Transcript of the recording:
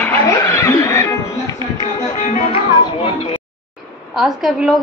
आज का व्लॉग।